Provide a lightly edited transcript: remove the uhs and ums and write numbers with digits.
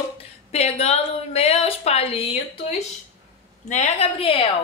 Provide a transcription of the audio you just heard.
Pegando os meus palitos, né, Gabriel?